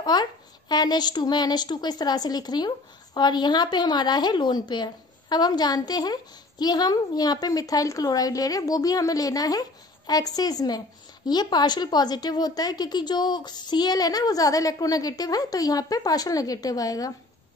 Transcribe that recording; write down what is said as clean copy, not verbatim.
और NH2, मैं NH2 को इस तरह से लिख रही हूँ, और यहाँ पे हमारा है लोन पेयर। अब हम जानते हैं कि हम यहाँ पे मिथाइल क्लोराइड ले रहे हैं, वो भी हमें लेना है एक्सिस में। ये पार्शियल पॉजिटिव होता है क्योंकि जो Cl है ना वो ज़्यादा इलेक्ट्रोनेगेटिव है, तो यहाँ पे पार्शियल नेगेटिव आएगा।